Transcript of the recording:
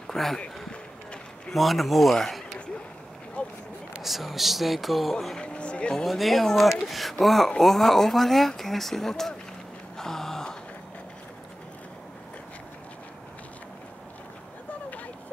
Climb more and more. So should I go over there or over there? Can you see that?